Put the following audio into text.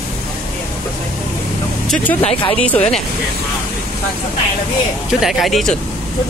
ชุดไหนขายดีสุดแล้วเนี่ย ชุดไหนล่ะพี่ ชุดไหนขายดีสุด ชุด